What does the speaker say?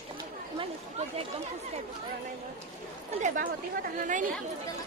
ইমান স্পীডত যে একদম খোজ কাঢ়িব পৰা নাই মই। দেৱাহতীহঁত অহা নাই নেকি?